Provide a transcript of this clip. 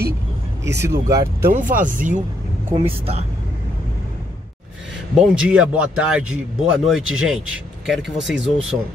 Esse lugar tão vazio como está. Bom dia, boa tarde, boa noite, gente. Quero que vocês ouçam.